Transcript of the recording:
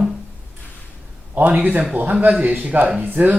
An example, 한 가지 예시가 is.